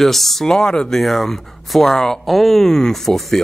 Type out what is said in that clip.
Just slaughter them for our own fulfillment.